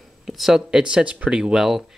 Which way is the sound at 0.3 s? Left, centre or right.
Centre.